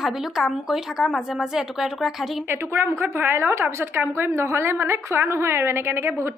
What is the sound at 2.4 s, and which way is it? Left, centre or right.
A woman's voice, right.